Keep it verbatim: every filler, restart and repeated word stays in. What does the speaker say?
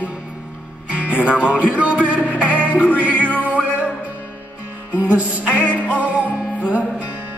And I'm a little bit angry, well, this ain't over.